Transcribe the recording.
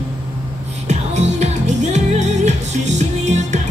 要忘掉一个人，也许心里要。